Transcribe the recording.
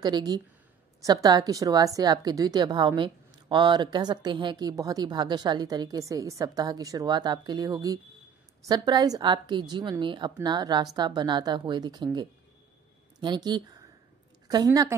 करेगी सप्ताह की शुरुआत से आपके द्वितीय भाव में, और कह सकते हैं कि बहुत ही भाग्यशाली तरीके से इस सप्ताह की शुरुआत आपके लिए होगी। सरप्राइज आपके जीवन में अपना रास्ता बनाता हुए दिखेंगे, यानी कि कहीं ना कहीं।